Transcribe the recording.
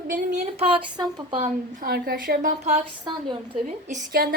Benim yeni Pakistan papağanım arkadaşlar. Ben Pakistan diyorum tabi. İskender.